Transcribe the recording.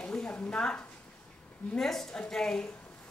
We have not missed a day.